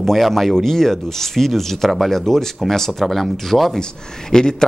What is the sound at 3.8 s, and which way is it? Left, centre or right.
Speech, centre.